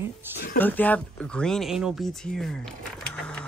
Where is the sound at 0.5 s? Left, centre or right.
Centre.